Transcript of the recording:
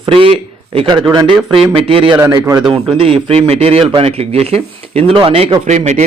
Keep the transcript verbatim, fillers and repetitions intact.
Free ఇక్కడ చూడండి, free material అనేటువంటిది ఉంటుంది. ఈ ఫ్రీ మెటీరియల్ పైన క్లిక్ చేసి ఇందులో అనేక ఫ్రీ మెటీరియల్.